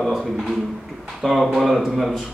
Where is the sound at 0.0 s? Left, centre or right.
Centre.